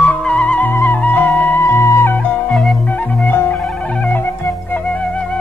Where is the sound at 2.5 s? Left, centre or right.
Centre.